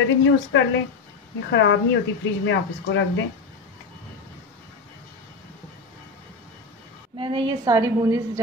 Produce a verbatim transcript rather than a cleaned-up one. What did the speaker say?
दिन यूज़ कर लें, ये ख़राब नहीं होती, फ्रिज में आप इसको रख दें। मैंने ये सारी बूंदी।